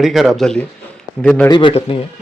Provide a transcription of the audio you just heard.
नळी खराब झाली, म्हणजे नळी भेटत नाही आहे.